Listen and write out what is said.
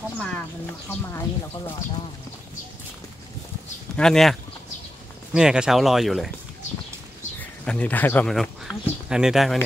เข้ามามันเข้ามานี่เราก็รอได้ อันเนี้ย เนี่ยกระเช้ารออยู่เลย อันนี้ได้ป่ะไม่รู้ อันนี้ได้ไหมเนี่ย